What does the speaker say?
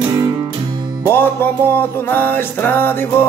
Boto a moto na estrada e vou.